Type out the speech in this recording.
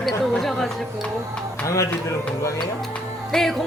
또 오셔가지고. 강아지들은 건강해요? 네.